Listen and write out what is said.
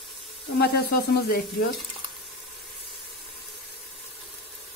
Domates sosumuzu ekliyoruz.